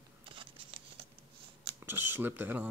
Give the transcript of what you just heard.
Just slip that on.